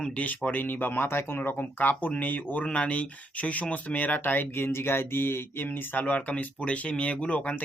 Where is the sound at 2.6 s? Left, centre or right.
Left.